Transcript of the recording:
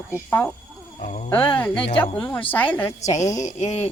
Kuv paub. Nws coj kuv mus saib lawv tsev.